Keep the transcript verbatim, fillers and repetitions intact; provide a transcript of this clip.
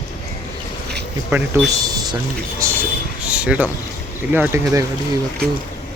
Nippani to ಸಣ್ಣ ಸೇಡಮ್. ಇಲ್ಲೇ halting ಇದೆ ಗಾಡಿ ಇವತ್ತು.